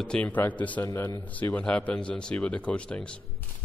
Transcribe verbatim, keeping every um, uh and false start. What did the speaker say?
Team practice and, and see what happens and see what the coach thinks.